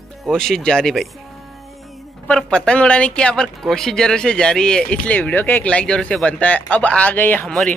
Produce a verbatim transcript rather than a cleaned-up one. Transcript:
कोशिश जारी भाई। पर पतंग उड़ाने की यहाँ पर कोशिश जरूर से जारी है, इसलिए वीडियो का एक लाइक जरूर से बनता है। अब आ गई हमारी।